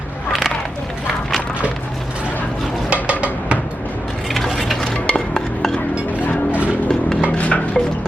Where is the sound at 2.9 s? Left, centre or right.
Right.